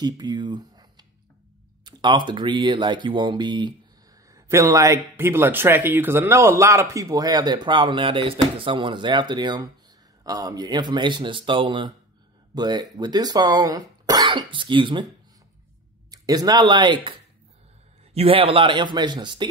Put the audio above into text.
Keep you off the grid, like you won't be feeling like people are tracking you. Because I know a lot of people have that problem nowadays, thinking someone is after them. Your information is stolen. But with this phone, excuse me, it's not like you have a lot of information to steal.